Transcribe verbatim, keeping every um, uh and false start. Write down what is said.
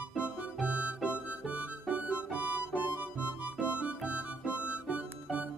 (no speech)